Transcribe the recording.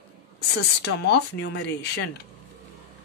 System of numeration.